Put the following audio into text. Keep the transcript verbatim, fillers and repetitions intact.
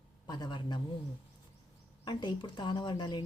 పదవర్ణము. అంటే ఇప్పుడు తానవర్ణాలు.